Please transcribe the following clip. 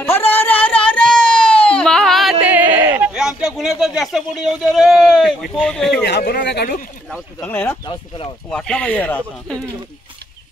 हर हर हर हर महादेव. हे आमच्या गुन्ह्याचा जास्त पुढे येऊ दे रे. हो दे. हा बरोबर काय काढू? चांगलं आहे ना? वाटला पाहिजे जरा असा.